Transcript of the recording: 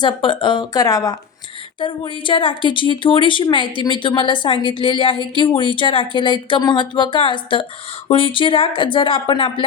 करावा. तर होळीच्या राखेची ही थोडीशी माहिती मी तुम्हाला सांगितलेली आहे की होळीच्या राखेला इतकं महत्त्व का असतं. होळीची राख जर आपण आपल्या